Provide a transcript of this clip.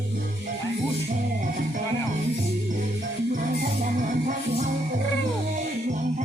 เมืองไทยละเมืองไทยเฮาเอ้ยเมืองไท